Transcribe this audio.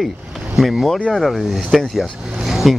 Memoria de las Resistencias.